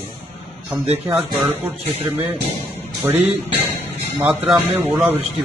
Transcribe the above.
हम देखें आज परलकोट क्षेत्र में बड़ी मात्रा में ओलावृष्टि।